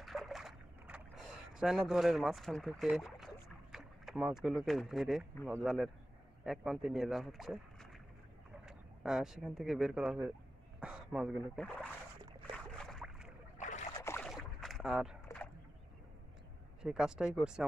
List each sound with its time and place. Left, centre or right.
0.0 s rowboat: centre
3.7 s speech: centre
12.5 s boat: centre
13.6 s boat: left
14.0 s boat: centre
14.3 s rowboat: centre
15.2 s a sound: centre
16.8 s speech: centre